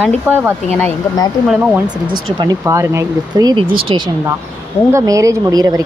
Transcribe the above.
கண்டிப்பாக பார்த்தீங்கன்னா எங்கள் மேட்ரி மூலமாக ஒன்ஸ் ரிஜிஸ்டர் பண்ணி பாருங்கள். இது ஃப்ரீ ரிஜிஸ்ட்ரேஷன் தான். உங்கள் மேரேஜ் முடிகிற வரைக்கும்.